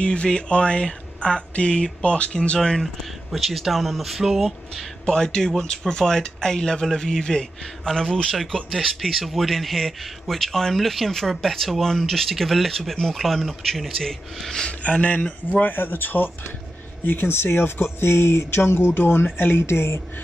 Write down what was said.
UVeye at the basking zone, which is down on the floor, but I do want to provide a level of UV. And I've also got this piece of wood in here, which I'm looking for a better one just to give a little bit more climbing opportunity. And then right at the top, you can see I've got the Jungle Dawn LED.